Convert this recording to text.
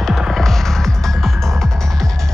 (no speech)